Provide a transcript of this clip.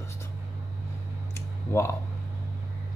दोस्तों, वाह।